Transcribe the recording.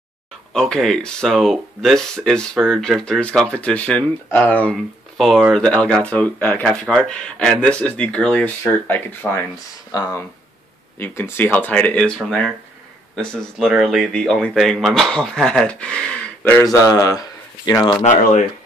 Okay, so this is for Drifter's competition for the Elgato capture card, and this is the girliest shirt I could find. You can see how tight it is from there. This is literally the only thing my mom had. There's, you know, not really.